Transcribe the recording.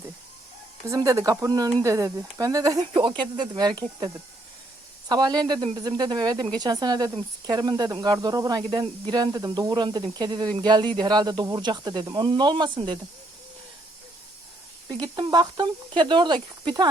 Bizim dedi kapının önünde dedi. Ben de dedim ki o kedi dedim erkek dedim. Sabahleyin dedim bizim dedim eve dedim geçen sene dedim Kerim'in dedim gardırobuna giren dedim doğuran dedim kedi dedim geldiydi herhalde doğuracaktı dedim. Onun olmasın dedim. Bir gittim baktım kedi orada bir tane.